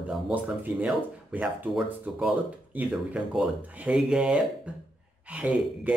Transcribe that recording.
The Muslim females, we have two words to call it. Either we can call it hijab, hijab.